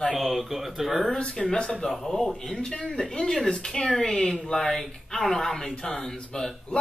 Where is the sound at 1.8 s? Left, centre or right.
Centre.